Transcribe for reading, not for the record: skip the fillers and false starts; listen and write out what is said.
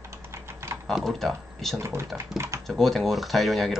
あ、降りた。一緒のとこ降りた。じゃあ5.56大量にあげる。